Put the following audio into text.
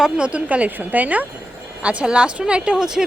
সব নতুন কালেকশন, তাই না? আচ্ছা, লাস্ট নাইটটা হচ্ছে।